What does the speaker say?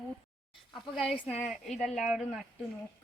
അപ്പോൾ ഗൈസ്, ഇതെല്ലാവരും നട്ടു നോക്കുക.